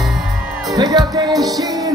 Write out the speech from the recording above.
Pegaken.